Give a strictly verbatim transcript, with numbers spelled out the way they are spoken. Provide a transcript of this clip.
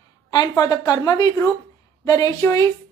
And for the Karmaveer group, the ratio is